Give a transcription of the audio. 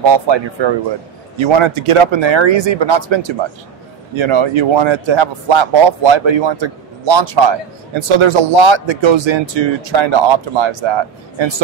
Ball flight in your fairway wood. You want it to get up in the air easy, but not spin too much. You know, you want it to have a flat ball flight, but you want it to launch high. And so there's a lot that goes into trying to optimize that. And so